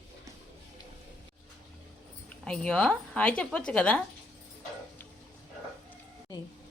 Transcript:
అయ్యో, హాయ్ చెప్పొచ్చు కదా.